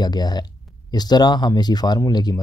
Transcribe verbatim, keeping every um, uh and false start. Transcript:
गया है। इस तरह हम इसी फार्मूले की।